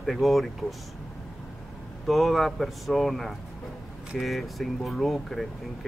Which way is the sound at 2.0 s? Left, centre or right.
Centre.